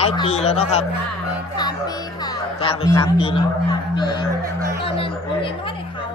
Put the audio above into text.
ายปีแล้วเนาะครับ 3 ปีค่ะ จ้างไป 3 ปีแล้ว 3 ปี ตอนนั้นอุ๋งอิ๋งบ่ทันได้เข้า